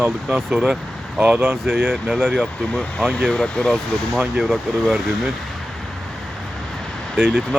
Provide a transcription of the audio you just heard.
Aldıktan sonra A'dan Z'ye neler yaptığımı, hangi evrakları hazırladığımı, hangi evrakları verdiğimi, ehliyetini.